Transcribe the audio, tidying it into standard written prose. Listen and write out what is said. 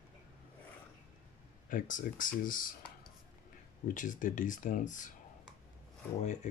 X-axis, which is the distance, y.